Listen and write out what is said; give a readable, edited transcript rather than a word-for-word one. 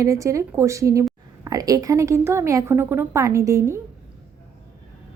নেড়ে চেড়ে কষিয়ে নিব। আর এখানে কিন্তু আমি এখনও কোনো পানি দিইনি।